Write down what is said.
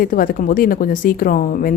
சேர்த்து வதக்கும் போது இன்னும் கொஞ்சம் சீக்கிரம்.